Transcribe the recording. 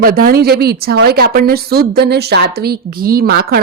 બધાની જ એવી ઈચ્છા હોય કે આપણને શુદ્ધ અને સાત્વિક ઘી, માખણ.